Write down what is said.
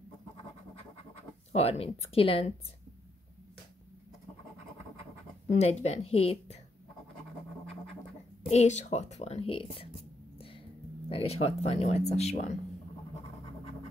39, 47 és 67. Meg egy 68-as van.